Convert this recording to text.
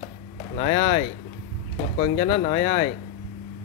Nội ơi, mặc quần cho nó nội ơi.